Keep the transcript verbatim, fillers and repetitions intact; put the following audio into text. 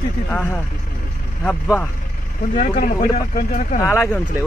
ఆహా అబ్బా, కొంచెం వెనకనమ్మా, కొంచెం వెనక్కి, కొంచెం వెనకను. అలాగే ఉంచలే.